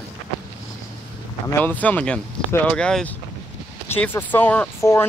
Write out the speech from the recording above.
I'm able to film again. So guys, Chiefs are 4-0.